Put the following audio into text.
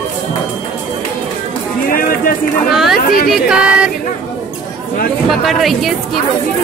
हाँ सीधे कर, पकड़ रही है इसकी वो।